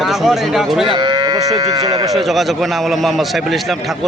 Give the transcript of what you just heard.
সুন্দর সুন্দর গরু। অবশ্যই যদি চলে অবশ্যই যোগাযোগ করে। নাম হলো মোহাম্মদ সাইফুল ইসলাম ঠাকুর।